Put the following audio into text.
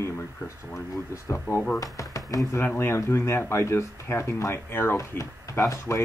And Crystal. Let me move this stuff over. And incidentally, I'm doing that by just tapping my arrow key. Best way.